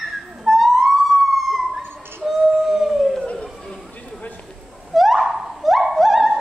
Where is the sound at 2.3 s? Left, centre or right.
Centre.